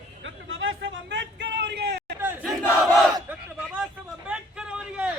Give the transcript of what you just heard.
Doctor Baba Saheb Ambedkar ಅವರಿಗೆ, doctor Baba Saheb Ambedkar ಅವರಿಗೆ.